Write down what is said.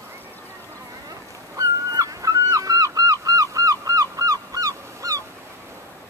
(no speech)